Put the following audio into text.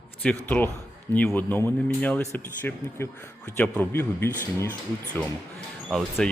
В цих трьох ні в одному не мінялися підшипників, хоча пробігу більше, ніж у цьому. Але це